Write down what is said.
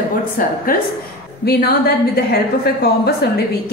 About circles. We know that with the help of a compass only we